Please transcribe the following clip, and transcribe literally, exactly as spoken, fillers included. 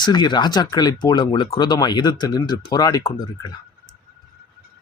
சிறிய ராஜாக்களைப் போல உங்களுக்கு விரோதமாய் எதிர்த்து நின்று போராடி கொண்டிருக்கலாம்.